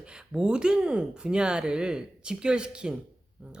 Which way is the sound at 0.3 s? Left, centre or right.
Centre.